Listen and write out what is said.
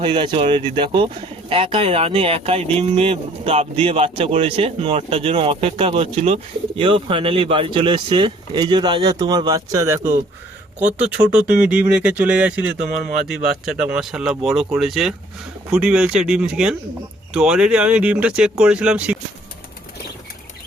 হয়ে গেছে অলরেডি। দেখো একাই রানী একাই ডিম নিয়ে তাপ দিয়ে বাচ্চা করেছে, নটটার জন্য অপেক্ষা করছিল, এও ফাইনালি বাড়ি চলে এসছে। এই যে রাজা তোমার বাচ্চা দেখো কত ছোট, তুমি ডিম রেখে চলে গেছিলে, তোমার মাদি বাচ্চাটা মাশাআল্লাহ বড় করেছে, ফুটি ফেলছে ডিম চিকেন। তো অলরেডি আমি ডিমটা চেক করেছিলাম।